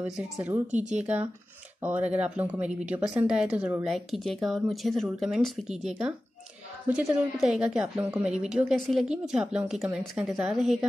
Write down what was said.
Visit ज़रूर कीजिएगा। और अगर आप लोगों को मेरी वीडियो पसंद आए तो ज़रूर लाइक कीजिएगा और मुझे ज़रूर कमेंट्स भी कीजिएगा। मुझे ज़रूर बताइएगा कि आप लोगों को मेरी वीडियो कैसी लगी। मुझे आप लोगों के कमेंट्स का इंतज़ार रहेगा।